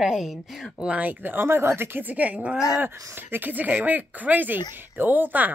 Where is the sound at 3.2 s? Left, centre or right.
Right.